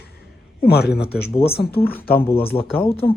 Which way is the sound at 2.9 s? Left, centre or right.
Left.